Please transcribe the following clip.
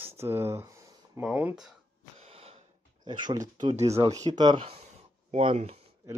Mount, actually two diesel heater, one.